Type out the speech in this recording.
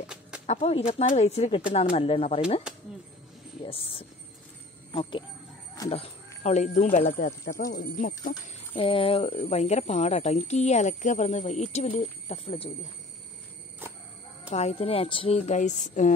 അപ്പോൾ 24 വയസ്സിൽ കിട്ടുന്നതാണ് നല്ലതെന്നാണ് പറയുന്നത്. Yes, okay. കണ്ടോ, അവൾ ഇതും വെള്ളത്തിനകത്തിട്ട്. അപ്പോൾ ഇത് മൊത്തം ഭയങ്കര പാടാട്ടോ. എനിക്ക് ഈ അലക്കുക പറയുന്നത് ഏറ്റവും വലിയ ടഫുള്ള ജോലിയാണ്. പായത്തിന് ആക്ച്വലി ഗൈസ്.